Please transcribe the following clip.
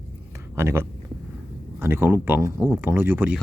อันนี้ของลุงป๋อง โอ้ ลุงป๋องเราอยู่พอดี